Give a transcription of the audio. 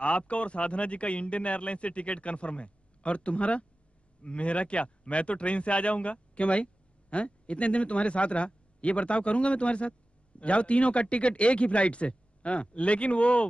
आपका और साधना जी का इंडियन एयरलाइंस से टिकट कंफर्म है। और तुम्हारा? मेरा क्या, मैं तो ट्रेन से आ जाऊंगा। क्यों भाई, हाँ? इतने दिन में तुम्हारे साथ रहा, ये बर्ताव करूंगा मैं तुम्हारे साथ? जाओ, तीनों का टिकट एक ही फ्लाइट से। हाँ। लेकिन वो।